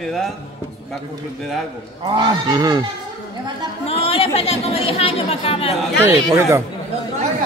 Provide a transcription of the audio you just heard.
Edad va a comprender algo. No, le faltan como 10 años para acá. Sí, poquito.